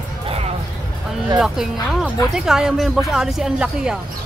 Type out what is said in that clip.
Ang laki nga. Buti kaya mo yun, Boss Alice, ang laki ah.